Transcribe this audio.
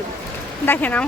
দেখেন।